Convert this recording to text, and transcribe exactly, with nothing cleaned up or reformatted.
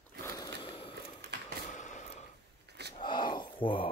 Oh, whoa.